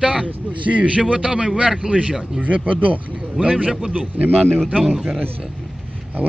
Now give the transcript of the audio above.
Всі животами вверх лежать. Вже подохли. Вони вже подохли. Нема ні одного Давно. карася. А